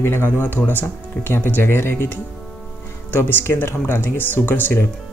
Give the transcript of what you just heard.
भी लगा दूंगा थोड़ा सा, क्योंकि यहाँ पे जगह रह गई थी। तो अब इसके अंदर हम डाल देंगे शुगर सिरप।